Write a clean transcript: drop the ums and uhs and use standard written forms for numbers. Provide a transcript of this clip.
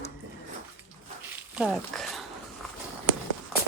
Так.